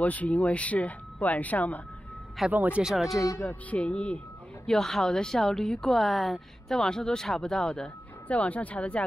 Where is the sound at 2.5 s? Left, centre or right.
Right.